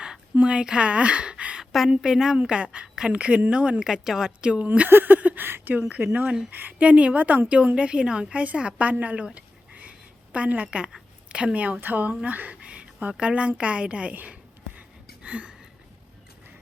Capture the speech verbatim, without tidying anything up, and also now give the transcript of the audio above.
เมื่อยขา ปั่นไปนำกะคันขึ้นโน่นกะจอดจูง จูงขึ้นโน่น เดี๋ยวนี้ว่าต้องจูงได้อพี่น้องไข่สาปั่นเอาโลด ปั่นและกะขะแมวท้องเนาะ ออกกำลังกายได้